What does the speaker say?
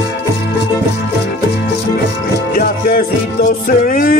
Viajecito.